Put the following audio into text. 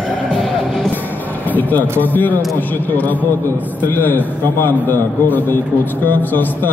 Итак, по первому счету работа стреляет команда города Якутска в составе.